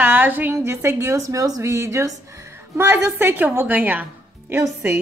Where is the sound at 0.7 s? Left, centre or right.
Right.